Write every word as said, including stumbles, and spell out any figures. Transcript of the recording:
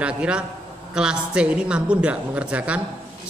Kira-kira kelas C ini mampu ndak mengerjakan?